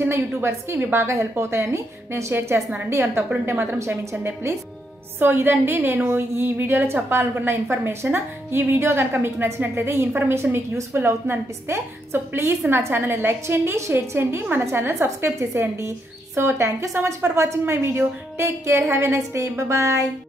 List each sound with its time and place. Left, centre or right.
0.1 s a woman's voice: right
3.4 s a woman's voice: right
3.7 s a woman's voice: right
5.2 s a woman's voice: right
15.0 s a woman's voice: right